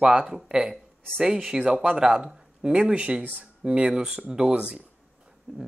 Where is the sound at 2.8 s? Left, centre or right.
Right.